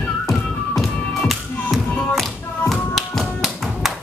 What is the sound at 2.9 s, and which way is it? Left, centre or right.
Tap, centre.